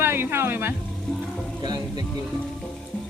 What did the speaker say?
ป้ากินข้าวอยู่ไหม กำลังจะกิน